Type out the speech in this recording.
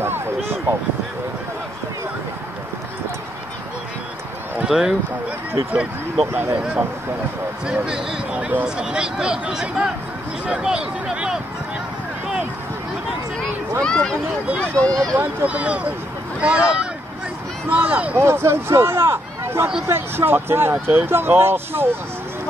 That'll do. Knock that there, son. One drop a little bit shorter, one drop a little bit smaller. Smaller. Smaller. Drop a bit shorter. Tuck in now, Jude. Drop a bit shorter.